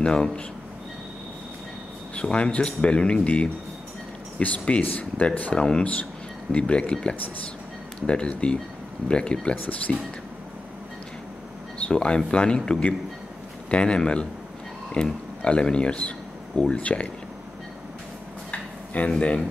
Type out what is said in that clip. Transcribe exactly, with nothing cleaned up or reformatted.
Nerves. So I am just ballooning the space that surrounds the brachial plexus, that is the brachial plexus sheath. So I am planning to give ten milliliters in eleven years old child, and then.